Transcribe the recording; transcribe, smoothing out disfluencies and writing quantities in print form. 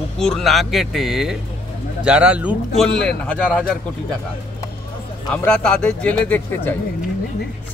পুকুর না কেটে যারা লুট করলেন হাজার হাজার কোটি টাকা, আমরা তাদের জেলে দেখতে চাই।